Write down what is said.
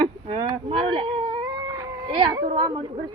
મારો લે. એ આ તો રોવા માંડ્યું.